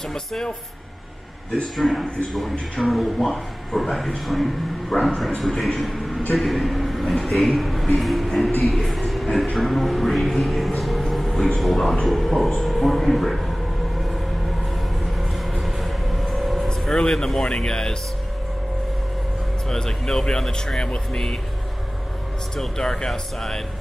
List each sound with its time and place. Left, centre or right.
0.1 s speech: centre
1.8 s a man's voice: centre
8.5 s speech: centre
8.8 s speech: centre
15.1 s train: centre
16.6 s speech: centre
19.7 s speech: centre
22.6 s speech: centre